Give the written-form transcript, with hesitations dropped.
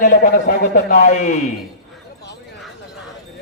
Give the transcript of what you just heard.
కొనసాగుతున్నాయి.